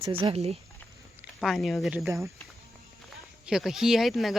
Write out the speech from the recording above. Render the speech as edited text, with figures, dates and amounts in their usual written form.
झाले पाणी वगैरे दावून. हे का ही आहेत ना.